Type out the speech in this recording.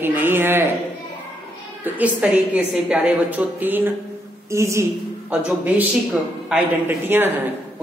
कि नहीं है? तो इस तरीके से प्यारे बच्चों तीन इजी और जो बेसिक आइडेंटिटियां हैं।